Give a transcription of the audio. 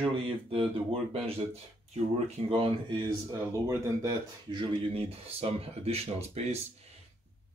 Usually if the workbench that you're working on is lower than that, usually you need some additional space.